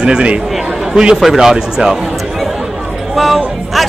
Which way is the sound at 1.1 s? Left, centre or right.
Centre.